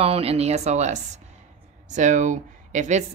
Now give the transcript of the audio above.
And the SLS. So if it's